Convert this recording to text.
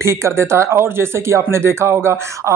ठीक कर देता है। और जैसे कि आपने देखा होगा,